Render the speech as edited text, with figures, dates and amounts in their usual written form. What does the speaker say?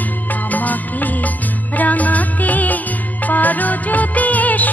আমাকে রাঙাতে পারো যদি।